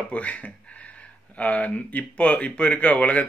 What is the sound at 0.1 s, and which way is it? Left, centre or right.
Speech, left.